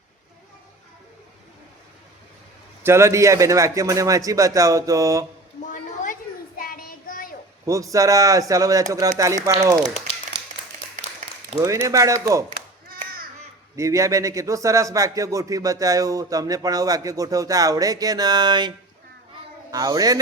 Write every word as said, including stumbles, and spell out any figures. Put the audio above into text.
ચલો દિયાબેન, વાક્ય મને વાંચી બતાવો તો. મનોજ નિશાળે ગયો. ખૂબ સરસ. ચાલો બધા છોકરાઓ તાલી પાડો. જોઈને બાળકો, દિવ્યાબેને કેટલું સરસ વાક્ય ગોઠવી બતાવ્યું. તમને પણ આવું વાક્ય ગોઠવતા આવડે કે નહીં આવડે?